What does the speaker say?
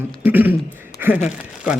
ก่อน